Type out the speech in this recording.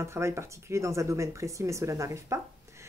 Un travail particulier dans un domaine précis, mais cela n'arrive pas.